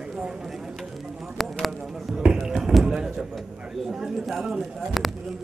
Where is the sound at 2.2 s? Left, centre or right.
Centre.